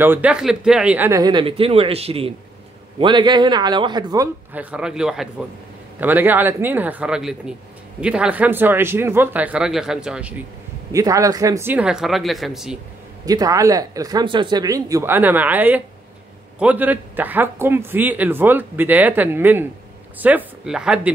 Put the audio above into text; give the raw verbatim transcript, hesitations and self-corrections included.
لو الدخل بتاعي أنا هنا مئتين وعشرين وأنا جاي هنا على واحد فولت هيخرج لي واحد فولت. طب أنا جاي على اتنين هيخرج لي اتنين، جيت على خمسة وعشرين فولت هيخرج لي خمسة وعشرين، جيت على ال خمسين هيخرج لي خمسين، جيت على ال خمسة وسبعين. يبقى أنا معايا قدرة تحكم في الفولت بداية من صفر لحد.